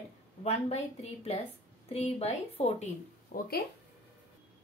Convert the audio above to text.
1 by 3 plus 3 by 14. Okay.